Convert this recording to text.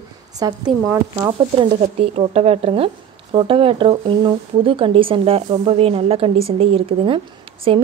சக்திமான் 42 கத்தி ரொட்டவேட்டருங்க. ரொட்டவேட்டரும் இன்னும் புது கண்டிஷனில் ரொம்பவே நல்ல கண்டிஷன்லேயே இருக்குதுங்க. செமி.